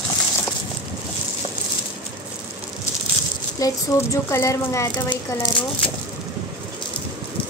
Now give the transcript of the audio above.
Let's hope जो colour मंगाया था वही कलर हो।